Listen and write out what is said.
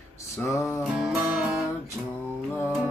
Summer.